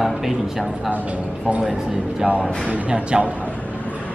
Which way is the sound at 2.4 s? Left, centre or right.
Right.